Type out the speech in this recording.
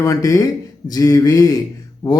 జీవి.